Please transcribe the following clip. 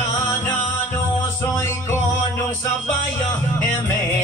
Nanu soy ko nung sabay ya, e.